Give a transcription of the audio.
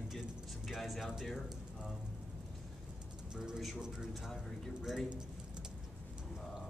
Get some guys out there. Very, very short period of time here to get ready.